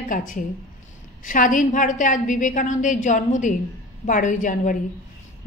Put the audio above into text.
কাছে। স্বাধীন ভারতে আজ বিবেকানন্দের জন্মদিন 12ই জানুয়ারি।